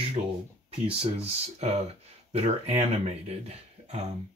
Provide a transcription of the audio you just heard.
Digital pieces that are animated.